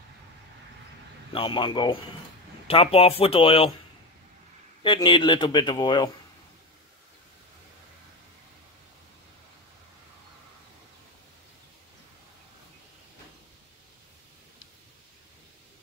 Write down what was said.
Now I'm gonna go top off with oil. It need a little bit of oil.